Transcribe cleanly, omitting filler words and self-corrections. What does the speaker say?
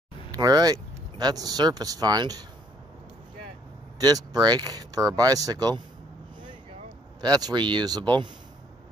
All right, that's a surface find. Disc brake for a bicycle. That's reusable.